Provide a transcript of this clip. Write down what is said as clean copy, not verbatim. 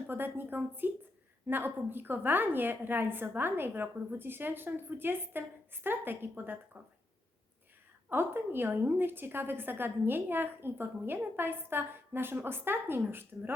Podatnikom CIT na opublikowanie realizowanej w roku 2020 strategii podatkowej. O tym i o innych ciekawych zagadnieniach informujemy Państwa w naszym ostatnim już w tym roku.